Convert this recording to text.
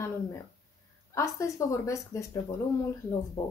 Canalul meu. Astăzi vă vorbesc despre volumul Love Boat.